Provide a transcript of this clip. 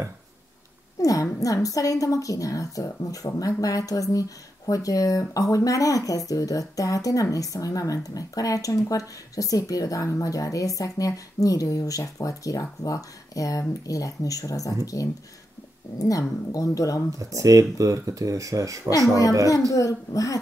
Nem, szerintem a kínálat úgy fog megváltozni, hogy ahogy már elkezdődött, tehát én emlékszem, hogy már mentem egy karácsonykor, és a szép irodalmi magyar részeknél Nyírő József volt kirakva életműsorozatként. Nem gondolom. Tehát szép bőrkötőses Vas Nem olyan, Albert. Nem bőr, hát.